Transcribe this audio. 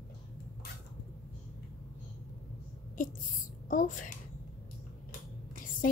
It's over. I say.